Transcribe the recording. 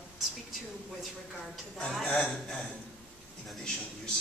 Speak to with regard to that. And in addition, you